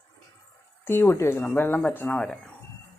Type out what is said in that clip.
തീ കൂട്ടി വെക്കണം, വെള്ളം പറ്റണ വരെ.